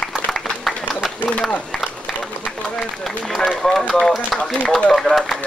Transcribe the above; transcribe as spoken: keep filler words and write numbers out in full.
Fino in fondo all'imbuto, grazie.